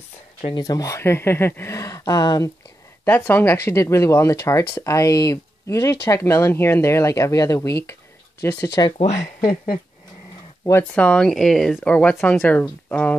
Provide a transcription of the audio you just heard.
Drinking some water. That song actually did really well on the charts. I usually check Melon here and there, like every other week, just to check what song is or what songs are.